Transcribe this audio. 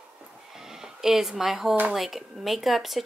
Is my whole like makeup situation.